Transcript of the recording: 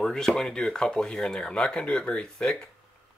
We're just going to do a couple here and there. I'm not going to do it very thick.